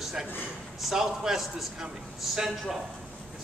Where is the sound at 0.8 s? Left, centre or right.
Centre.